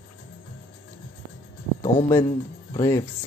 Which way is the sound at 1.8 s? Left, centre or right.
Left.